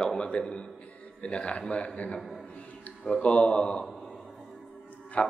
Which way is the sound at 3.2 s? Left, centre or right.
Left.